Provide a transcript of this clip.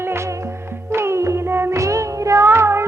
നീല നീരാളി.